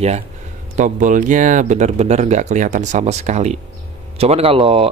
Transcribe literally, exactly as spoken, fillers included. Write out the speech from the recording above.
Ya, tombolnya benar-benar nggak kelihatan sama sekali. Cuman kalau